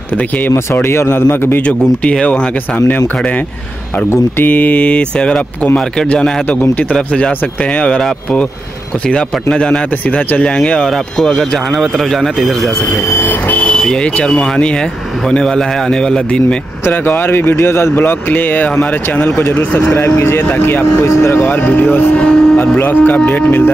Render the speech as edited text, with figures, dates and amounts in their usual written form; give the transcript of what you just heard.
तो देखिए ये मसौढ़ी और नदमा के बीच जो गुमटी है वहाँ के सामने हम खड़े हैं। और गुमटी से अगर आपको मार्केट जाना है तो गुमटी तरफ से जा सकते हैं, अगर आपको सीधा पटना जाना है तो सीधा चल जाएंगे, और आपको अगर जहानाबाद तरफ जाना है तो इधर जा सकते हैं। तो यही चरमोहानी है, होने वाला है आने वाला दिन में। इस तरह का और भी वीडियोज़ और ब्लॉग के लिए हमारे चैनल को ज़रूर सब्सक्राइब कीजिए ताकि आपको इस तरह का और वीडियोज़ और ब्लॉग का अपडेट मिलता।